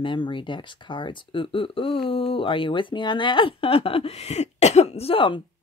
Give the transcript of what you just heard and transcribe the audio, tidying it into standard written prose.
Memorydex cards. Ooh, ooh, ooh. Are you with me on that? So,